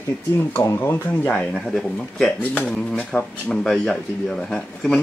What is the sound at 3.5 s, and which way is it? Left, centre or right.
Speech, centre.